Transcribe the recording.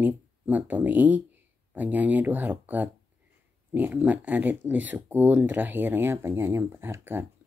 Ini mad tabi'i panjangnya 2 harokat. Ini mad arid lisukun terakhirnya panjangnya 4 harokat.